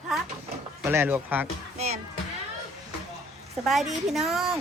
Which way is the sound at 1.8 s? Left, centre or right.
Centre.